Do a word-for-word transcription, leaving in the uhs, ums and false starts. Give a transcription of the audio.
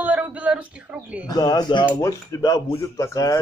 Долларов белорусских рублей. Да, да, вот у тебя будет такая.